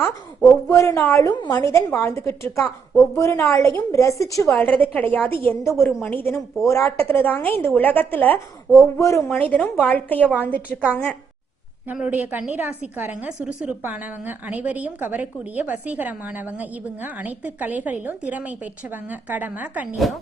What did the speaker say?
ஒவ்வொரு நாளும் மனிதன் வாழ்ந்துகிட்டு இருக்கான். ஒவ்வொரு நாளையும் ரசிச்சு வாழ்றது கிடையாது எந்த ஒரு மனிதனும். போராட்டத்துல தாங்க இந்த உலகத்துல ஒவ்வொரு மனிதனும் வாழ்க்கைய வாழ்ந்துட்டு இருக்காங்க. நம்மளுடைய கன்னிராசிக்காரங்க சுறுசுறுப்பானவங்க, அனைவரையும் கவரக்கூடிய வசீகரமானவங்க. இவங்க அனைத்து கலைகளிலும் திறமை பெற்றவங்க. கடமை, கண்ணியம்,